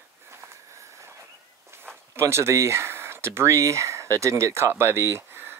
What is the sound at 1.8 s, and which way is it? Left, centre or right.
Speech, right.